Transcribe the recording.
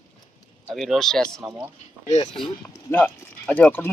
అవి రోస్ట్ చేస్తున్నాము. అది.